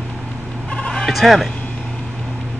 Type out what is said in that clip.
It's Hammett.